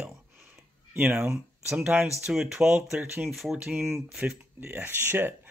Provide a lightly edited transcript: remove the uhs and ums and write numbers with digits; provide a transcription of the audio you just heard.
You know, sometimes to a 12, 13, 14, 15, yeah, shit.